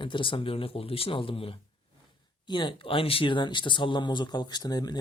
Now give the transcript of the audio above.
Enteresan bir örnek olduğu için aldım bunu. Yine aynı şiirden işte sallanmaza kalkışta ne